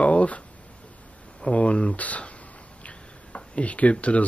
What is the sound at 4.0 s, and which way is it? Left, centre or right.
Speech, left.